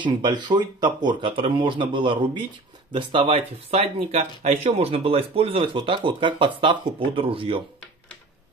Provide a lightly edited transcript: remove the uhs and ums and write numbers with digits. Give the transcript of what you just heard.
Очень большой топор, которым можно было рубить, доставать всадника, а еще можно было использовать вот так вот, как подставку под ружье.